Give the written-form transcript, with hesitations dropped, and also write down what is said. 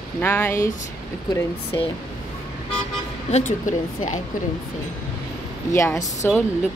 Night, we couldn't say. Not you couldn't say, I couldn't say. Yeah, so look.